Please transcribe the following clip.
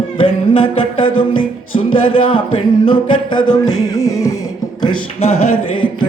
വെണ്ണ കട്ടതും നീ, സുന്ദര പെണ്ണു കട്ടതും നീ, കൃഷ്ണ ഹരേ.